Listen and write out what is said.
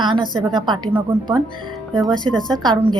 छान असं बघा पाठीमागून पण व्यवस्थित असं काढून घ्या.